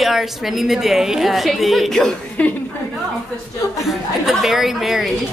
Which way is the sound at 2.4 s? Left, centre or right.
Centre.